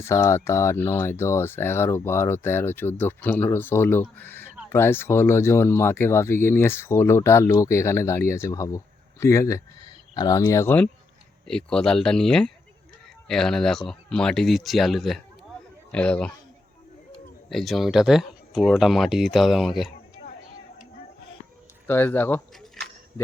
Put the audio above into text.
7, 8, 9, 10, 11, 12, 13, 14, 15, 16, প্রায় 16 জন মাকে বাপিকে নিয়ে 16টা লোক এখানে দাঁড়িয়ে আছে, ভাবো, ঠিক আছে। আর আমি এখন এই কোদালটা নিয়ে এখানে দেখো মাটি দিচ্ছি আলুতে। এই দেখো, এই জমিটাতে পুরোটা মাটি দিতে হবে আমাকে। তো এই দেখো।